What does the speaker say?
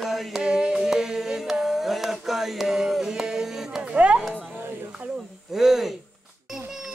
Hey.